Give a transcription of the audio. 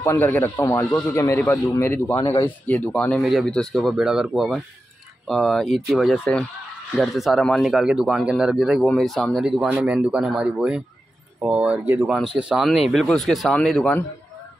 Open करके रखता हूँ माल को, क्योंकि मेरे पास मेरी दुकान है गाइस, ये दुकान है मेरी। अभी तो इसके ऊपर बेड़ा गर्क हुआ हुआ है, ईद की वजह से घर से सारा माल निकाल के दुकान के अंदर रख दिया था। वो मेरी सामने वाली दुकान है, मेन दुकान हमारी वो है, और ये दुकान उसके सामने ही, बिल्कुल उसके सामने ही दुकान।